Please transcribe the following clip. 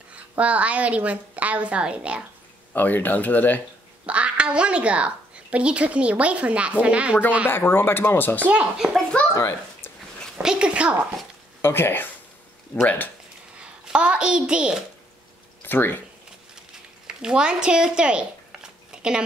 Well, I already went. I was already there. Oh, you're done for the day? I want to go, but you took me away from that. So now well, we're going back. We're going back to Mama's house. Yeah, but all right. Pick a color. Okay. Red. R-E-D. 3. 1, 2, 3. Pick a number.